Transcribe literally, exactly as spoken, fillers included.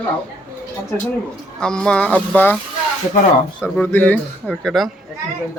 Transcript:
আম্মা, আব্বা, তারপর দেখি আর কেডা।